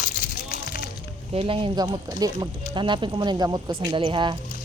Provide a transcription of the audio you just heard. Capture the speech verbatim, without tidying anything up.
Kailangan yung gamot ko. Di, mag, hanapin ko muna yung gamot ko sandali ha.